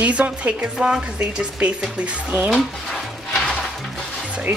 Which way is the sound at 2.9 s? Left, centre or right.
Centre.